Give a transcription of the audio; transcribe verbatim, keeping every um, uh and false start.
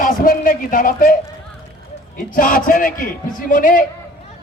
আসবেন নাকি দাঁড়াতে? ইচ্ছা আছে নাকি পিসিমণি?